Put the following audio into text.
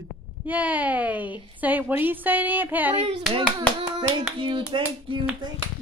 Yay. Say, what do you say to Aunt Patty? Thank you, thank you, thank you, thank you.